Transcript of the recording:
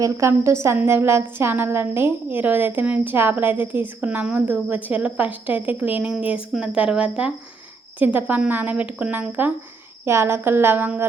Welcome to Sandhya vlog channel అండి. ఈరోజు అయితే మేము చేపలు అయితే తీసుకున్నాము దూబొచ్చేలో. ఫస్ట్ అయితే క్లీనింగ్ చేసుకున్న తర్వాత చింతపండు నానబెట్టుకున్నాక యాలకులు, లవంగాలు.